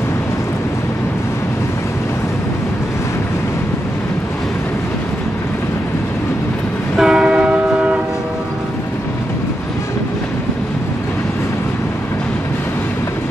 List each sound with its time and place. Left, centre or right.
7.0 s train: centre